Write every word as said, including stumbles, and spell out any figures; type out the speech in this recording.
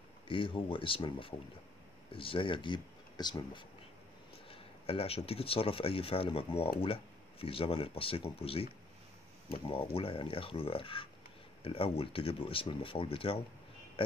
إيه هو اسم المفعول ده؟ إزاي أجيب اسم المفعول؟ قال لي عشان تيجي تصرف اي فعل مجموعة أولى في زمن ال passé composé، مجموعة أولى يعني اخره er، الأول تجيب له اسم المفعول بتاعه.